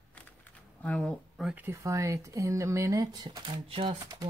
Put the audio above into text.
I will rectify it in a minute. I just